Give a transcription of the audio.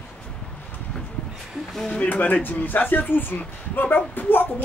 Nipa no agyimi sɛ aseɛ sunsum na ɔbɛboa kɔbɔ.